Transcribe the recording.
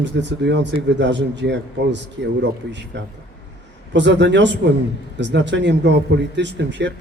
Z decydujących wydarzeń w dziejach Polski, Europy i świata. Poza doniosłym znaczeniem geopolitycznym sierpień